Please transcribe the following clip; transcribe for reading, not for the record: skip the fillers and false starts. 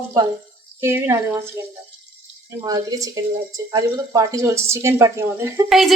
কেউই না আমার চিকেনটা। মা দিকে চিকেন লাগছে। আজ বোধহয় পার্টি চলছে, চিকেন পার্টি আমাদের। এই যে।